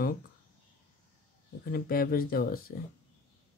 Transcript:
এখানে ব্যাবেজ দেওয়া আছে।